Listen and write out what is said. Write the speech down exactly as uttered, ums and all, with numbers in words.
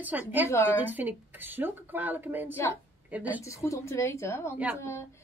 Dit zijn echt, Bizar. Dit vind ik zulke kwalijke mensen. Ja. Dus het is goed om te weten, want Ja. eh,